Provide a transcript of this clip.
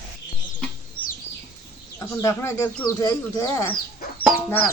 এখন ঢাকনাটা একটু উঠে উঠে। নাড়া।